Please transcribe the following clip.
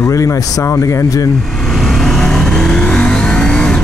Really nice sounding engine.